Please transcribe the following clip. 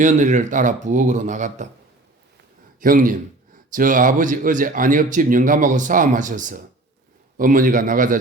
며느리를 따라 부엌으로 나갔다. 형님, 저 아버지 어제 안협집 영감하고 싸움하셨어. 어머니가 나가자.